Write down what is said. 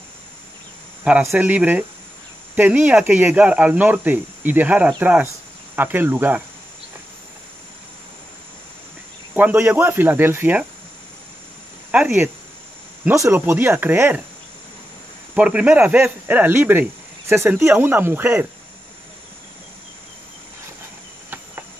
Para ser libre, tenía que llegar al norte y dejar atrás aquel lugar. Cuando llegó a Filadelfia, Harriet no se lo podía creer. Por primera vez era libre, se sentía una mujer.